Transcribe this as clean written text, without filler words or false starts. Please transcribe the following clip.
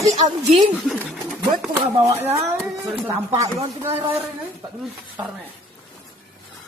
Anjing. Betul lah bawanya. Tampak iwan tinggal air-air ini. Tak dulu, ntar nih.